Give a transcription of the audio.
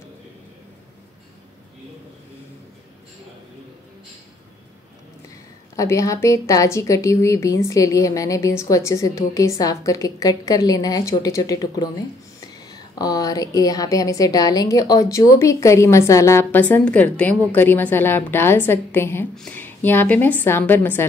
अब यहाँ पे ताज़ी कटी हुई बीन्स ले ली है मैंने। बीन्स को अच्छे से धो के साफ़ करके कट कर लेना है छोटे छोटे टुकड़ों में, और यहाँ पे हम इसे डालेंगे। और जो भी करी मसाला आप पसंद करते हैं वो करी मसाला आप डाल सकते हैं। यहाँ पे मैं सांबर मसाला